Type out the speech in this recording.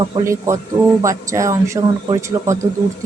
সকলে কত বাচ্চা অংশগ্রহণ করেছিল, কত দূর।